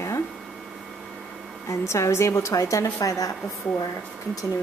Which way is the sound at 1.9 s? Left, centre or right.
Left.